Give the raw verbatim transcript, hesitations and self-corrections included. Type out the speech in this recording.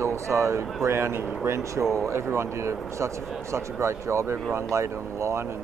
Also Brownie, Renshaw, everyone did a, such a, such a great job. Everyone laid it on the line and.